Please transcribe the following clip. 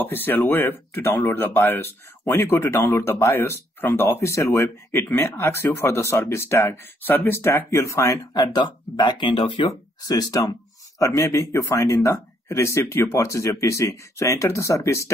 Official web to download the BIOS. When you go to download the BIOS from the official web, it may ask you for the service tag. Service tag you'll find at the back end of your system, or maybe you find in the receipt you purchase your PC. So enter the service